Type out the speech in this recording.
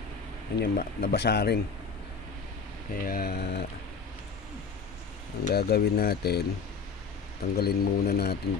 Ganyan, nabasa rin. Kaya ang gagawin natin, tanggalin muna natin.